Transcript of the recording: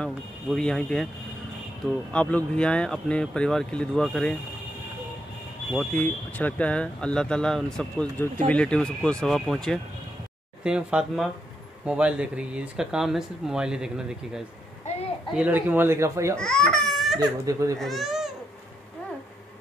वो भी यहीं पे हैं। तो आप लोग भी आएँ, अपने परिवार के लिए दुआ करें, बहुत ही अच्छा लगता है। अल्लाह ताला उन सबको जो भी लेटे हुए सबको सवाब पहुँचे। देखते हैं फातिमा मोबाइल देख रही है, इसका काम है सिर्फ मोबाइल ही देखना। देखिए गाइस, ये लड़की मोबाइल देख रहा है, देखो देखो देखो देखो।